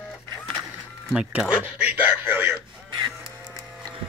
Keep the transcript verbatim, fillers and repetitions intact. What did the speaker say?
My god. Feedback failure.